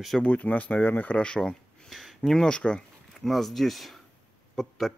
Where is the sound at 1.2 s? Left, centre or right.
Centre.